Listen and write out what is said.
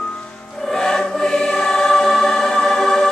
Requiem.